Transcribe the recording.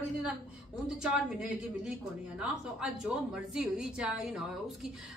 نا، ہن تے 4 مہینے ہوئی گئے ملی کونی ہے نا۔ سو اج جو مرضی ہوئی جائے، یو نو، اس کی۔